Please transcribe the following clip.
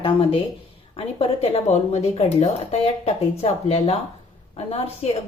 ताटामध्ये आणि परत त्याला बाउलमध्ये काढलं. आता यात टाकायचं आपल्याला अनारसे.